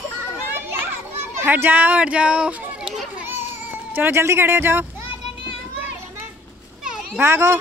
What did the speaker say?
हट जाओ हट जाओ, चलो जल्दी खड़े हो जाओ, भागो।